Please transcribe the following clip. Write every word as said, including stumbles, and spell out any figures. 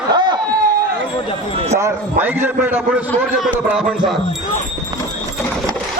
Sir, mic చెప్పేటప్పుడు score చెప్పేటప్పుడు ఆపండి సార్.